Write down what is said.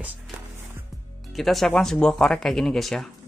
Kita siapkan sebuah korek kayak gini guys ya.